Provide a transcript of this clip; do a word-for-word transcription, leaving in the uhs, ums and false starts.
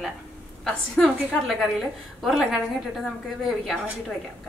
First നമുക്ക് കടലക്കറിയിൽ ഉരുളക്കിഴങ്ങ് ഇട്ടിട്ട് നമുക്ക് വേവിക്കാൻ വേണ്ടിയിട്ട് വയ്ക്കാം.